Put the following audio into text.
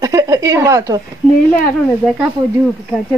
Hii moto. Ni ile hata unaweza weka hapo juu.